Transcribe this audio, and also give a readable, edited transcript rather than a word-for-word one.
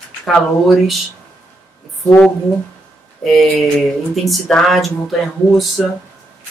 Calores, fogo, intensidade, montanha-russa.